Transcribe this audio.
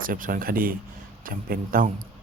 สืบสวนคดีจำเป็นต้อง